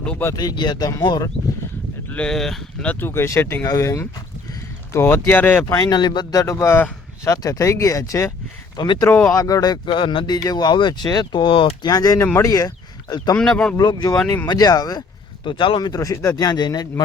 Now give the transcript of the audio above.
ડોબા થઈ ગયા હતા મોર, એટલે નહોતું કંઈ સેટિંગ આવે એમ. તો અત્યારે ફાઇનલી બધા ડોબા સાથે થઈ ગયા છે. તો મિત્રો, આગળ એક નદી જેવું આવે છે, તો ત્યાં જઈને મળીએ, તમને પણ બ્લોગ જોવાની મજા આવે. તો ચાલો મિત્રો, સીધા ત્યાં જઈને જ.